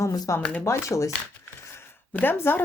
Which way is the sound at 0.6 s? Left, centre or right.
Left.